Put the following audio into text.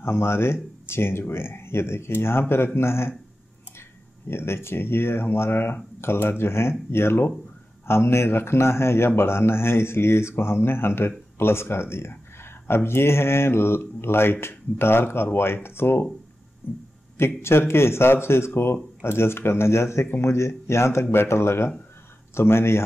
हमारे चेंज हुए हैं। ये देखिए यहाँ पे रखना है, ये देखिए ये हमारा कलर जो है येलो हमने रखना है या बढ़ाना है, इसलिए इसको हमने 100 प्लस कर दिया। अब ये है लाइट, डार्क और वाइट, तो पिक्चर के हिसाब से इसको एडजस्ट करना है। जैसे कि मुझे यहाँ तक बेटर लगा तो मैंने यहाँ।